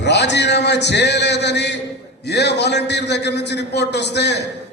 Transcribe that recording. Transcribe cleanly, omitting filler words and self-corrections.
రాజీనామా చేయలేదని ఏ వాలంటీర్ దగ్గర నుంచి రిపోర్ట్ వస్తే.